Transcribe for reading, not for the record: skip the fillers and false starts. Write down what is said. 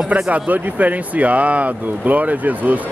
Um pregador diferenciado, glória a Jesus.